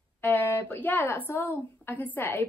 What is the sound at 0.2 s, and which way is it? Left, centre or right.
A woman's voice, left.